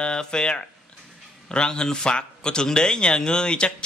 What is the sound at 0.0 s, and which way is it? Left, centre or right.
A man's voice, centre.